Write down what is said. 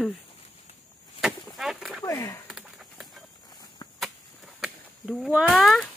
Dua.